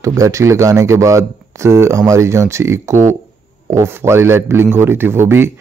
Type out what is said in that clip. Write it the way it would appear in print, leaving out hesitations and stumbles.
तो बैटरी लगाने के बाद हमारी जो सी इको ऑफ वाली लाइट ब्लिंक हो रही थी वो भी।